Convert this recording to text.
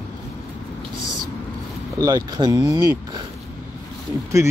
Like a nick.